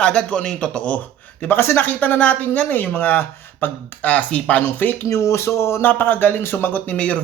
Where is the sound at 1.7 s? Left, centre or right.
Left.